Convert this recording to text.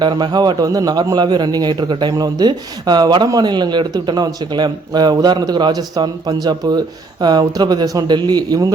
Megawatt வந்து நார்மலாகவே running ஆகிட்டு இருக்க டைமில் வந்து வட மாநிலங்களை எடுத்துக்கிட்டோன்னா வச்சுக்கோங்களேன், உதாரணத்துக்கு ராஜஸ்தான், பஞ்சாப், உத்தரப்பிரதேசம், டெல்லி இவங்க.